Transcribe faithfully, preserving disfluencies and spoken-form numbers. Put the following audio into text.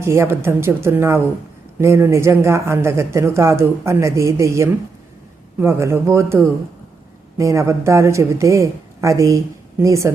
అబద్ధం చెబుతున్నావు. నేను నిజంగా అందగత్తెను కాదు అన్నది దెయ్యం వగలుబోతూ. నేను అబద్ధాలు చెబితే అది నీ.